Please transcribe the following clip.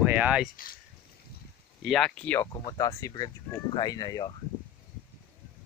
Reais. E aqui, ó, como tá as fibras de coco caindo aí, ó.